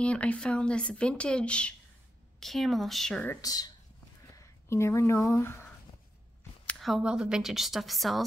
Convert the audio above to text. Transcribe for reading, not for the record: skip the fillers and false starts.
And I found this vintage camel shirt. You never know how well the vintage stuff sells.